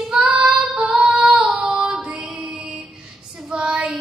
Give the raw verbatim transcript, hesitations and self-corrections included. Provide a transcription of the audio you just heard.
Свободы свои.